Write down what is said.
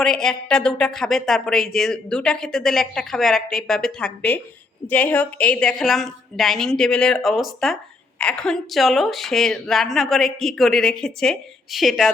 একটা দুটা খাবে, তারপরে এই যে দুটা খেতে দিলে একটা খাবে আর একটা এইভাবে থাকবে। যাই হোক, এই দেখালাম ডাইনিং টেবিলের অবস্থা। এখন চলো সে রান্নাঘরে কি করে রেখেছে সেটা।